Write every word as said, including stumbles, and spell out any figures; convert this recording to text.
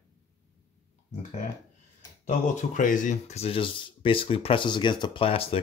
Okay. Don't go too crazy because it just basically presses against the plastic.